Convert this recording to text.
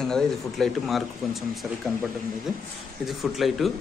కదా, ఇది foot light, mark కొంచెం సరిగ్గా కనపడడం లేదు. ఇది ఫుట్ లైట్.